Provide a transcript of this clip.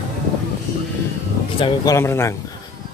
Kita ke kolam renang.